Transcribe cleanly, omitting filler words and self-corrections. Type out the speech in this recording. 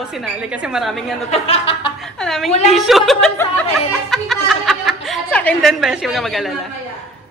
Sinali kasi maraming ano to. Maraming tissue. Sa akin din, Beshi, huwag ka mag-alala.